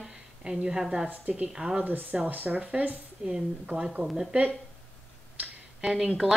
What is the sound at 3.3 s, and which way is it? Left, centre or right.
Speech, centre.